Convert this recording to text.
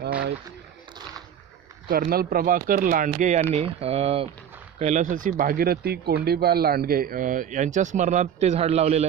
Colonel Prabhakar Landge यांनी कैलासवासी भागीरथी कोंडीबा लांडगे यांच्या स्मरणार्थ ते झाड लावलेलं आहे.